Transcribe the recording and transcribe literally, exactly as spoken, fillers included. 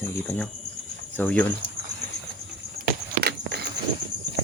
Nakikita nyo. So yun.